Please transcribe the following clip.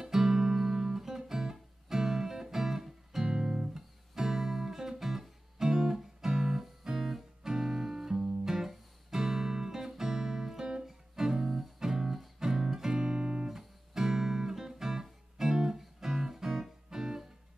(no speech)